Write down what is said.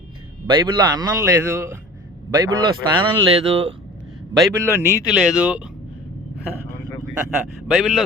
బైబిల్లో అన్నం లేదు, బైబిల్లో స్నానం లేదు, బైబిల్లో నీతి లేదు, బైబిల్లో.